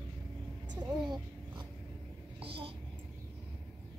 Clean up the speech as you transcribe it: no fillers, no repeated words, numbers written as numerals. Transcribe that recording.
Co to je?